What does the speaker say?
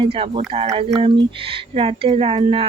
যাব, তার আগে আমি রাতের রান্না।